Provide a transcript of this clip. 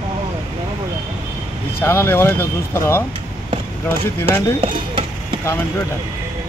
ఈ ఛానల్ ఎవరైతే చూస్తారో ఇక్కడ వచ్చి తినండి, కామెంట్ పెట్టండి.